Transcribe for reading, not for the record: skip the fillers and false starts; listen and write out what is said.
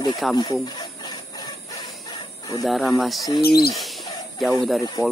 Di kampung. Udara masih jauh dari.